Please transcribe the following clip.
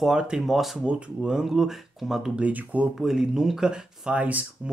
Corta e mostra um outro ângulo com uma dublê de corpo. Ele nunca faz um